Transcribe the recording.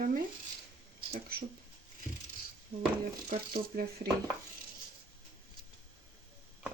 Так, щоб було як картопля фрі.